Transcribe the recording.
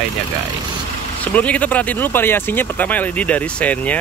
Lainnya guys. Sebelumnya kita perhatiin dulu variasinya. Pertama LED dari sennya.